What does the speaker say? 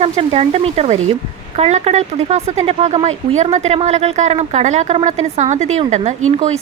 2 metre വരെയും. കള്ളക്കടൽ പ്രതിഭാസത്തിന്റെ ഭാഗമായി ഉയർന്ന തിരമാലകൾ കാരണം കടലാക്രമണത്തിന് സാധ്യതയുണ്ടെന്ന് ഇൻകോയിസ്.